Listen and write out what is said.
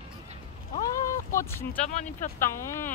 아, 꽃 진짜 많이 폈다.